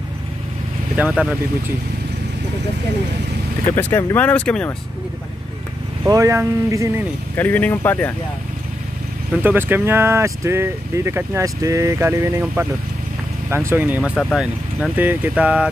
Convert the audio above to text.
Kecamatan Rambipuji. Dekat base camp. Di mana base campnya, Mas? Ini depan SD. Oh, yang di sini nih, Kaliwining 4 ya? Ya. Untuk base campnya SD, di dekatnya SD Kaliwining 4 loh. Langsung ini Mas Tata ini. Nanti kita